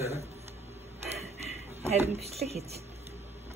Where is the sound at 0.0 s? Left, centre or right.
Centre.